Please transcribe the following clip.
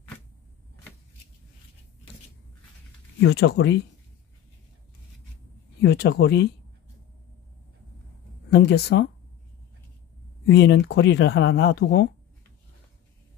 U자고리, U자고리 넘겨서 위에는 고리를 하나 놔두고.